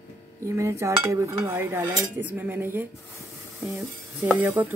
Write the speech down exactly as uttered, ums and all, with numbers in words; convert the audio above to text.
ये मैंने चार table spoon oil डाला है, जिसमें मैंने ये सेवियों को।